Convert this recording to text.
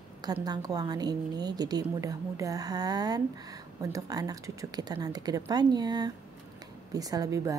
Tentang keuangan ini. Jadi mudah-mudahan untuk anak cucu kita nanti ke depannya bisa lebih baik.